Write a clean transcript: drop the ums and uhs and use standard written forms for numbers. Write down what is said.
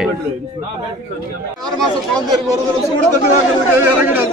6 மாசம் குழந்தை இருக்கு, ஒரு தடவை சூடு தண்ணி வாங்குறதுக்கு இறங்கிடாது.